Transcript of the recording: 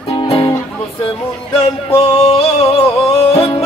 Mos e mundan po.